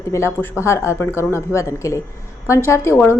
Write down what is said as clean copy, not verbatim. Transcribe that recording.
प्रतिमेला पुष्पहार अर्पण करून अभिवादन केले. पंचारती ओवाळून.